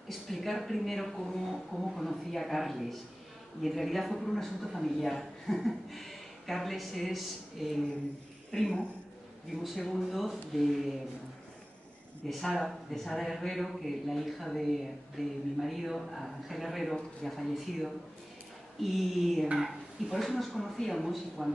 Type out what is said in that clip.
Explicar primero cómo conocí a Carles, y en realidad fue por un asunto familiar. Carles es primo segundo de Sara Herrero, que la hija de mi marido, Ángel Herrero, ya fallecido, y por eso nos conocíamos, y cuando